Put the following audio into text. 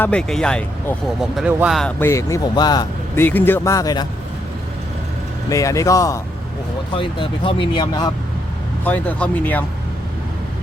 เบรกใหญ่ๆโอ้โห บอกได้เลยว่าเบรกนี่ผมว่าดีขึ้นเยอะมากเลยนะ นี่อันนี้ก็โอ้โหท่ออินเตอร์เป็นท่อมีเนียมนะครับ ท่ออินเตอร์ท่อมีเนียม